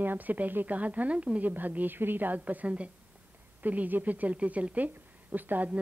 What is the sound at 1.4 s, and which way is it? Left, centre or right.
Speech, right.